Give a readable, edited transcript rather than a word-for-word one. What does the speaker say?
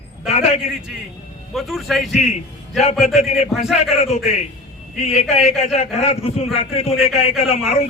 दादागिरीची, मजूरशाहीची ज्या पद्धतीने भाषा करत होते की एका एकाच्या घरात घुसून रात्रीतून एका एकाला मारून.